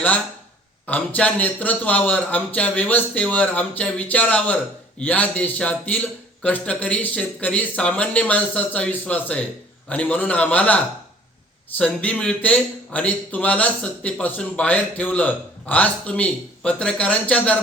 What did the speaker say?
आमच्या नेतृत्वावर, आमच्या व्यवस्थेवर, आमच्या विचारावर या देशातील कष्टकरी, शेतकरी, सामान्य माणसाचा विश्वास आहे आणि म्हणून आम्हाला संधी मिळते आणि तुम्हाला सत्तेपासून बाहेर ठेवलं. आज तुम्ही पत्रकारांच्या.